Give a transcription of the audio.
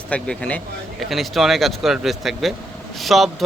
থাকবে এখানে, এখানে স্টোনে কাজ করা ড্রেস থাকবে সব।